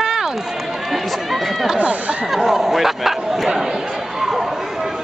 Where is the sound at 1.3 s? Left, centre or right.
Centre.